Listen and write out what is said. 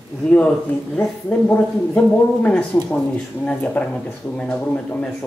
Διότι δεν μπορούμε να συμφωνήσουμε, να διαπραγματευτούμε, να βρούμε το μέσο.